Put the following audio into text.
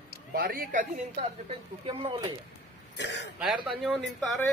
Bari kaji nenta jokañ tukem no leya. Ayar daño nentare.